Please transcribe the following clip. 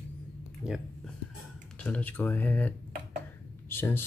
Yep. So let's go ahead. Since